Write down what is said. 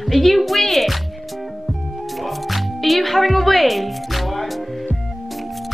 Are you weeing? What? Are you having a wee? No, I.